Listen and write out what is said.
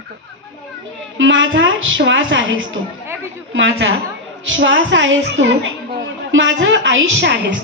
माझा श्वास आहेस तू, माझा श्वास आहेस तू, माझं आयुष्य आहेस.